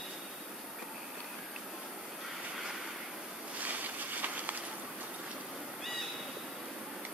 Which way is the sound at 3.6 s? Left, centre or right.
Right.